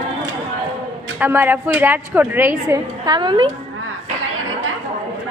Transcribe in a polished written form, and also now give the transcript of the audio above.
અમારા ફૂઈ રાજકોટ રહી છે, કા મમ્મી?